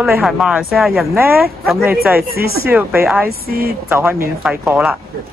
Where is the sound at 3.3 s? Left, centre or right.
Right.